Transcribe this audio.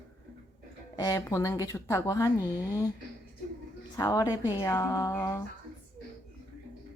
보는 게 좋다고 하니 4월에 봬요.